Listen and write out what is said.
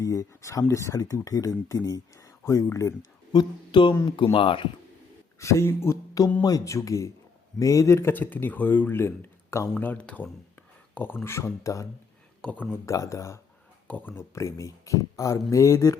দিয়ে সামনের সারিতে উঠে এলেন তিনি, হয়ে উঠলেন উত্তম কুমার। সেই উত্তমময় যুগে মেয়েদের কাছে তিনি হয়ে উঠলেন কামনার ধন, কখনো সন্তান, কখনো দাদা, কখনো প্রেমিক। আর মেয়েদের